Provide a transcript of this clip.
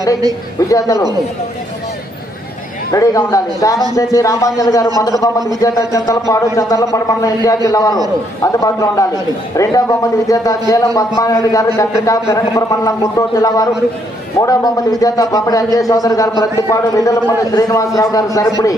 విజేతలు రెడీగా ఉండాలి. శానంశెట్టి రామాంజలి గారు మొదటి బహుమతి విజేత చింతలపాడు, చందర్లపాడు మండలం ఎన్టీఆర్ జిల్లా వారు అందుబాటులో ఉండాలి. రెండో బహుమతి విజేత కేలం పద్మానాయుడు గారు కండ్రిక, ఫిరంగిపురం మండలం గుంటూరు జిల్లా వారు. మూడో బహుమతి విజేత బొమ్మిడి అంజయ్య సోదరు గారు ప్రత్తిపాడు, వెదులపల్లి శ్రీనివాసరావు గారు సరిపుడి.